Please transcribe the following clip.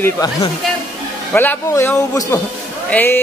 Pa. Wala po, naubos po. Eh,